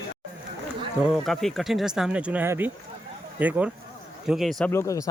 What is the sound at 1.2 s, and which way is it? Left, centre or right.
Speech, centre.